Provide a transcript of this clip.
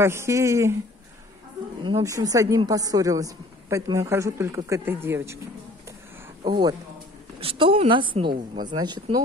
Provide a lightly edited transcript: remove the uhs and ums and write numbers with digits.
Рахеи. Ну, в общем, с одним поссорилась. Поэтому я хожу только к этой девочке. Вот. Что у нас нового? Значит,